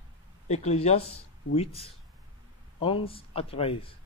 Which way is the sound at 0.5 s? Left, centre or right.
Centre.